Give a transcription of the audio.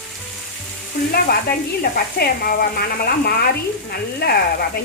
ஃபுல்லாக வதங்கி இந்த பச்சை மணமெல்லாம் மாறி நல்லா வதங்கி.